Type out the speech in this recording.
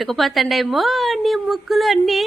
కొట్టుకుపోతండేమో నీ ముక్కులు అన్నీ.